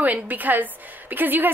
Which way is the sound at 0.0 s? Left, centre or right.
Right.